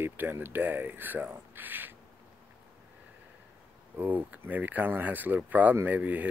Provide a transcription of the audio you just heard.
During the day, so. Ooh, maybe Conlan has a little problem. Maybe